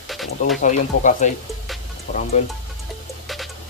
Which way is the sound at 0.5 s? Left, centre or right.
Left.